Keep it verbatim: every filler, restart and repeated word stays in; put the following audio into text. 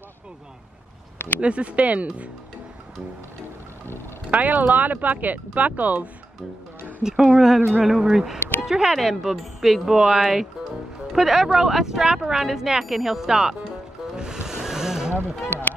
This is Finn's. I got a lot of bucket buckles. Don't let him run over you. Put your head in, big boy. Put a rope, a strap around his neck and he'll stop. I don't have a strap.